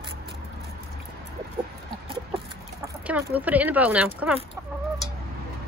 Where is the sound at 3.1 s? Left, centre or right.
Centre.